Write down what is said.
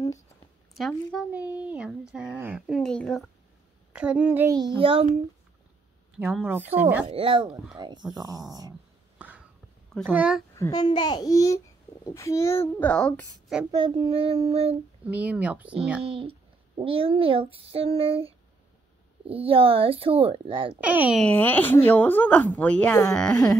염소네, 염소. 근데 염을 없애면? 소라고 돼 있어. 맞아. 그래서 근데 이 비읍 없으면 미음이 없으면 이 미음이 없으면 여소라고. 에, 여소가 뭐야?